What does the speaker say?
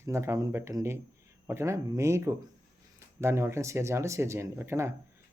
కింద కామెంట్ పెట్టండి, ఓకేనా? మీకు దాన్ని ఎవరికైనా షేర్ చేయాలంటే షేర్ చేయండి, ఓకేనా?